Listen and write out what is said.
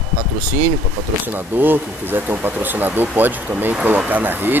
Patrocínio, para patrocinador, quem quiser ter um patrocinador pode também colocar na rede.